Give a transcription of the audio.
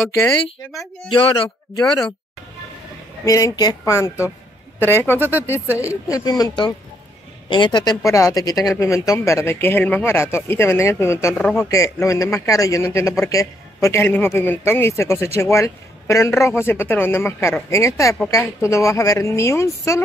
Ok. Lloro, lloro. Miren qué espanto. 3,76 el pimentón. En esta temporada te quitan el pimentón verde, que es el más barato, y te venden el pimentón rojo, que lo venden más caro. Y yo no entiendo por qué, porque es el mismo pimentón y se cosecha igual, pero en rojo siempre te lo venden más caro. En esta época tú no vas a ver ni un solo